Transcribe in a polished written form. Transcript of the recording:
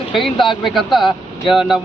ಕೈಯಿಂದ ಆಗಬೇಕಂತ ನಾವು.